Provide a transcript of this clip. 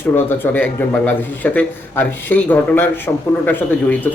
নিষ্ঠুরতা চলে একজন বাংলাদেশির সাথে। আর সেই ঘটনার সম্পূর্ণটার সাথে জড়িত।